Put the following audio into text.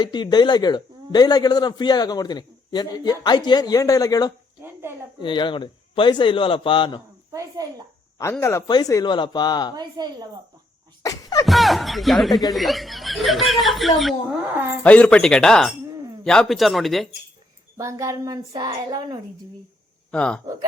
Dialogue ಹೇಳು. Dialogue ಹೇಳಿದ್ರೆ ನಾನು ಫ್ರೀಯಾಗಿ ಹಾಕೊಂಡ್ಕೊಡ್ತೀನಿ. ಆಯ್ತು, ಏನ್ ಡೈಲಾಗ್ ಹೇಳು. ಏನ್ ಡೈಲಾಗ್? ಹೇಳ ನೋಡಿ, ಪೈಸೆ ಇಲ್ವಲ್ಲಪ್ಪ ಅನ್ನು. ಪೈಸೆ ಇಲ್ಲ. ಹಂಗಲ್ಲ, ಪೈಸೆ ಇಲ್ವಲ್ಲಪ್ಪ. ಪೈಸೆ ಇಲ್ಲವಪ್ಪ. ಕರೆಕ್ಟಾಗಿ ಹೇಳಿಲ್ಲ. 5 ರೂಪಾಯಿ ಟಿಕೆಟಾ? ಯಾವ ಪಿಕ್ಚರ್ ನೋಡಿದಿ? ಬಂಗಾರ ಮನ್ಸ ಎಲ್ಲ ನೋಡಿದ್ವಿ. ಹಾ.